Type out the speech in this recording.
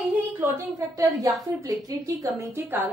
इन्हीं clotting factor या फिर प्लेटलेट की कमी के कारण।